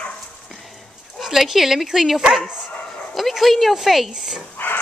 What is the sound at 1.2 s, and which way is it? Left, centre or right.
Speech, centre.